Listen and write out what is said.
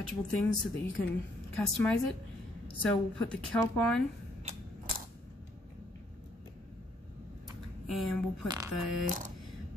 Things so that you can customize it. So we'll put the kelp on, and we'll put the